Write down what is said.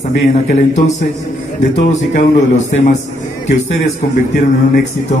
También en aquel entonces, de todos y cada uno de los temas que ustedes convirtieron en un éxito.